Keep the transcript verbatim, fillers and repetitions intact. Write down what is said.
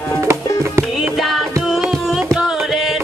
কি জাদু করে।